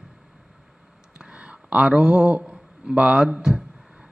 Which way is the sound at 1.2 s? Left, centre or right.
Right.